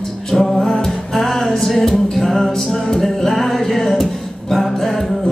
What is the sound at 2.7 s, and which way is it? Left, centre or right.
Music, centre.